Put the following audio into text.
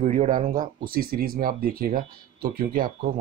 Video डालूंगा उसी series में आप देखिएगा, तो क्योंकि आपको।